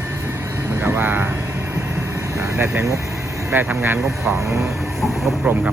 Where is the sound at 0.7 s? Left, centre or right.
Right.